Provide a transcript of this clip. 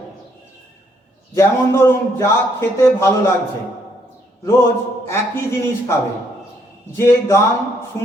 যেমন ধরুন, যা খেতে ভালো লাগছে রোজ একই জিনিস খাবে, যে গান।